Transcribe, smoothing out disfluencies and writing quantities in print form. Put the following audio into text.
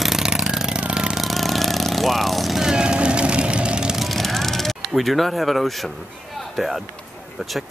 Wow. We do not have an ocean, Dad, but check